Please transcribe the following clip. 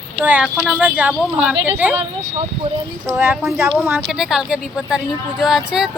তো এখন আমরা যাব মার্কেটে। তো এখন যাব মার্কেটে, কালকে বিপত্তারিণী পুজো আছে।